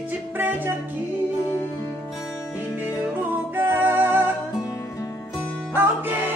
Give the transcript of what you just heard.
Te prende aqui em meu lugar. Alguém.